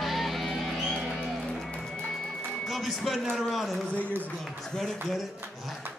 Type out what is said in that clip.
Don't be spreading that around. That was 8 years ago. Spread it, get it.